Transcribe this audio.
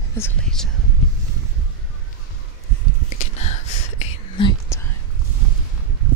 A little later, we can have a nighttime.